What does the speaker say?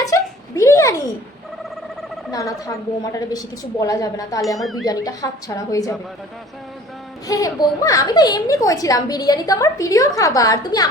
আছে? বিরিয়ানি। না না থাক, বৌমাটারে বেশি কিছু বলা যাবে না, তাহলে আমার বিরিয়ানিটা হাতছাড়া হয়ে যাবে। হ্যাঁ বৌমা, আমি তো এমনি কইছিলাম, বিরিয়ানি তো আমার প্রিয় খাবার, তুমি।